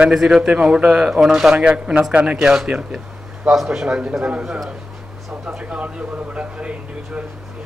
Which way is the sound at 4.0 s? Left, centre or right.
Centre.